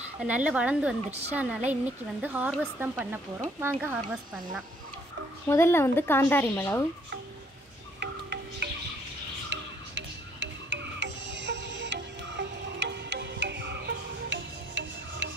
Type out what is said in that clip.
நல்லா வளர்ந்து வந்துடுச்சு. அதனால் இன்றைக்கி வந்து ஹார்வெஸ்ட் தான் பண்ண போகிறோம். வாங்க ஹார்வெஸ்ட் பண்ணலாம். முதல்ல வந்து காந்தாரி மிளகு,